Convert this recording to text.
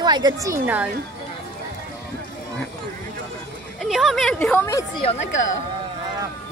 外一个技能。哎，你后面一直有那个。